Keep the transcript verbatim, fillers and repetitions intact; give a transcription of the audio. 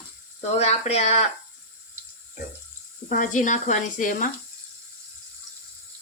તો હવે આપણે આ ભાજી નાખવાની છે એમાં.